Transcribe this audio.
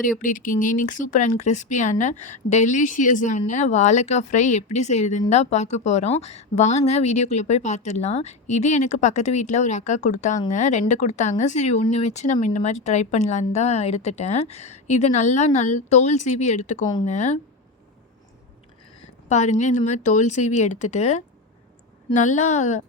எப்படி இருக்கீங்க? இன்றைக்கி சூப்பர் அண்ட் கிறிஸ்பியான டெலிஷியஸான வாழைக்காய் ஃப்ரை எப்படி செய்கிறதுன்னு தான் பார்க்க போகிறோம். வாங்க வீடியோக்குள்ளே போய் பார்த்துடலாம். இது எனக்கு பக்கத்து வீட்டில் ஒரு அக்கா கொடுத்தாங்க, 2 கொடுத்தாங்க. சரி ஒன்று வச்சு நம்ம இந்த மாதிரி ட்ரை பண்ணலான்னு தான் எடுத்துட்டேன். இது நல்லா தோல் சீவி எடுத்துக்கோங்க. பாருங்கள், இந்த மாதிரி தோல் சீவி எடுத்துட்டு நல்லா